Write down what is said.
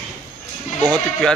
बहुत ही प्यारे।